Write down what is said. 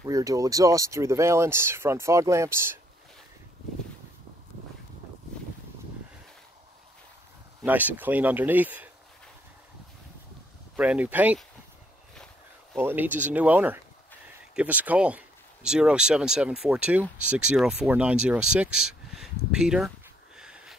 Rear dual exhaust through the valance, front fog lamps. Nice and clean underneath. Brand new paint. All it needs is a new owner. Give us a call, 07742 604906. Peter.